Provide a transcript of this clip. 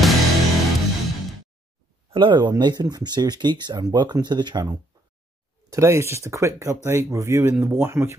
Hello, I'm Nathan from Serious Geeks and welcome to the channel. Today is just a quick update reviewing the Warhammer